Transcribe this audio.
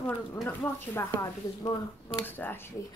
Not much about hard because most are actually.